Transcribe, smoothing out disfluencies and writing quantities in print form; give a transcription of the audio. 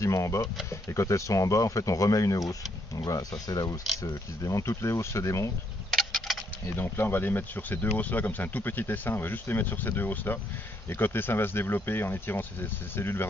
En bas, et quand elles sont en bas, en fait, on remet une hausse. Donc voilà, ça c'est la hausse qui se démonte, toutes les hausses se démontent. Et donc là, on va les mettre sur ces deux hausses là, comme c'est un tout petit essaim, on va juste les mettre sur ces deux hausses là. Et quand l'essaim va se développer en étirant ses cellules vers